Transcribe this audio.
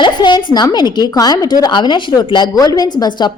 Hello friends, நம்ம இன்னைக்கு கோயம்புத்தூர் அவினாஷி ரோட்ல Goldwins bus stop.